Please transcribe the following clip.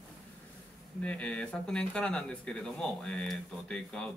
で、昨年からなんですけれども、テイクアウ